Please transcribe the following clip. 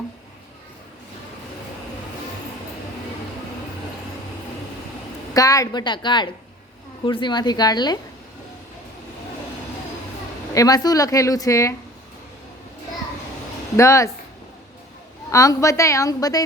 Card બટા, card ખુરશીમાંથી card લે. એમાં શું લખેલું છે? 10. અંક બતાય, અંક બતાય.